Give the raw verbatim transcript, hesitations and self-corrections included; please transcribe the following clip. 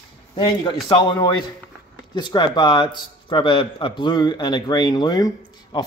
Then you got your solenoid. Just grab, uh, grab a, a blue and a green loom off.